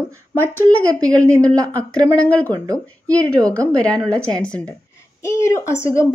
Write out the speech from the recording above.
മറ്റുള്ള ഗപ്പികളിൽ നിന്നുള്ള ആക്രമണങ്ങൾ കൊണ്ടും ഈ ഒരു രോഗം വരാനുള്ള ചാൻസ് ഉണ്ട്. ഈ ഒരു അസുഖം.